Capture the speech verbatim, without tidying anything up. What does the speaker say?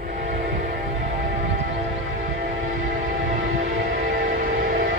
(no speech)